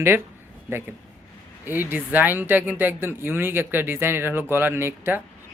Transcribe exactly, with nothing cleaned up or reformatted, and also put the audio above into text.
দেখেন, এই ডিজাইনটা কিন্তু একদম ইউনিক একটা ডিজাইন। এটা হলো গলার নেকটা।